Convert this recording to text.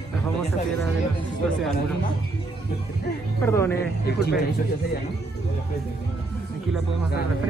La famosa piedra de los 12 ángulos. Perdone, disculpe. Aquí la podemos ver de frente.